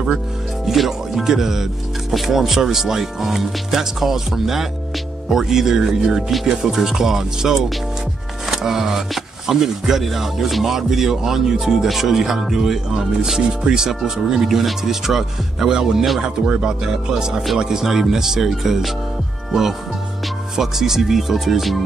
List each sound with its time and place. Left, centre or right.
0.7 s speech: centre
16.2 s speech: right
16.8 s speech: centre
20.5 s speech: centre